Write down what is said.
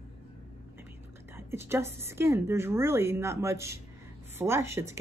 I mean, look at that. It's just the skin. There's really not much flesh it's